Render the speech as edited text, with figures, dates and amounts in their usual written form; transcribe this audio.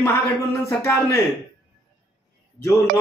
महागठबंधन सरकार ने जो।